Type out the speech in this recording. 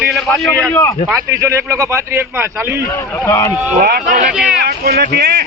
35, 3500 એક લોકો 35 એકમાં 40. વાહ ક્વોલિટી, વાહ ક્વોલિટી.